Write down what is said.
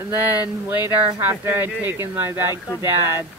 And then later, after I'd taken my bag to Dad,